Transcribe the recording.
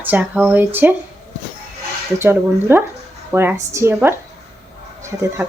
চা খাওয়া হয়েছে। তো চলো বন্ধুরা, পরে আসছি আবার, সাথে থাকো।